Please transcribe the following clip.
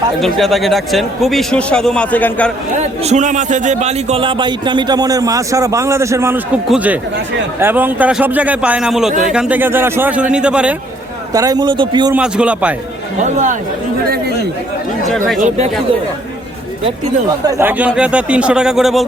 একজন ক্রেতাকে ডাকছেন। খুবই সুস্বাদু মাছ এখানকার। সোনা মাছে যে বালিকলা বা ইটনা মিঠামইনের মাছ সারা বাংলাদেশের মানুষ খুব খুঁজে এবং তারা সব জায়গায় পায় না। মূলত এখান থেকে যারা সরাসরি নিতে পারে তারাই মূলত পিওর মাছগুলা পায়। একজন ক্রেতা 300 টাকা করে।